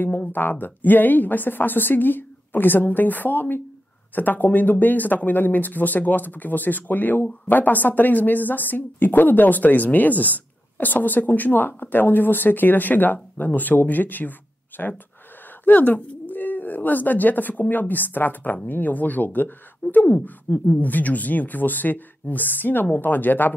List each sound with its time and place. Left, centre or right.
0.3 s a woman's voice: left